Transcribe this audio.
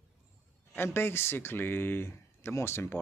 And basically, the most important.